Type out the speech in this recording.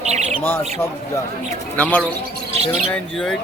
মা সব যা। নাম্বার বলো। 7908।